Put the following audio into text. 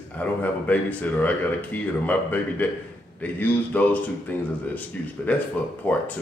I don't have a babysitter, I got a kid, or my baby dad. They use those two things as an excuse, but that's for part two.